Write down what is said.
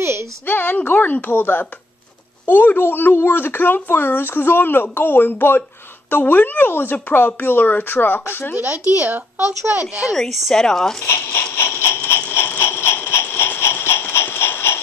Is. Then Gordon pulled up. I don't know where the campfire is because I'm not going, but the windmill is a popular attraction. That's a good idea. I'll try that. Henry set off.